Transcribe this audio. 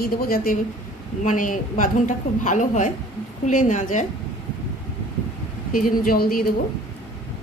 দেবো যাতে মানে বাঁধনটা খুব ভালো হয়, খুলে না যায়, সেই জন্য জল দিয়ে দেবো।